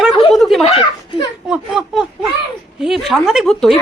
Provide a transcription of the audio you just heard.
এবার ভূত বন্দুক দিয়ে মারছে। ওমা, ওমা, ওমা, ওমা। এই সাংঘাতিক ভূত তো এই।